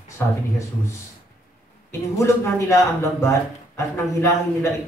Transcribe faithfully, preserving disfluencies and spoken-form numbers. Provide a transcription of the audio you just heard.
Sabi ni Jesus. Inihulog na nila ang lambat at nang hilahin nila ito.